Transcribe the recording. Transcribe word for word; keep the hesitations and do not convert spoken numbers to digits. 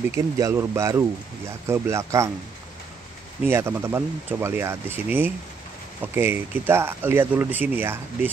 Bikin jalur baru ya ke belakang. Nih ya teman-teman, coba lihat di sini. Oke, kita lihat dulu di sini ya. Di